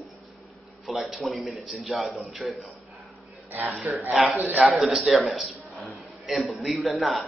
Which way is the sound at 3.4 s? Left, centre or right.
Right.